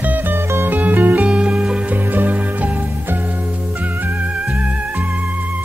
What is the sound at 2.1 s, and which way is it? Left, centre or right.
Music, right.